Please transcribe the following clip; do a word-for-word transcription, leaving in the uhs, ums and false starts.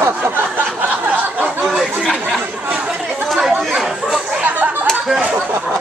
One eighteen. One eighteen.